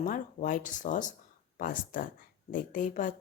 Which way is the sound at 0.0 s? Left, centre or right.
Left.